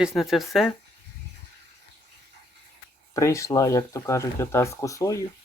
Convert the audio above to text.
На це все прийшла, як то кажуть, ота з косою.